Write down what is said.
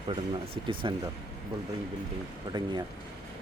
പെടുന്ന city centre, building തുടങ്ങിയ.